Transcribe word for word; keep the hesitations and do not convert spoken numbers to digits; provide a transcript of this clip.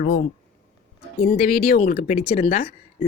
இந்த வீடியோ உங்களுக்கு பிடிச்சிருந்தா.